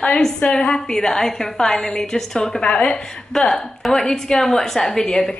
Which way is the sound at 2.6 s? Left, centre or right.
Left.